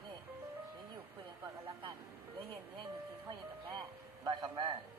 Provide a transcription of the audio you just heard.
นี่เดี๋ยวอยู่คุยกันก่อนก็แล้วกัน แล้วเย็นเนี้ยอยู่กินข้าวเย็นกับแม่ ได้ครับแม่